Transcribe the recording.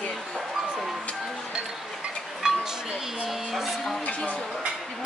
Cheese.